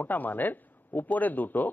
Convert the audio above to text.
মোটা মানের, উপরে দুটো।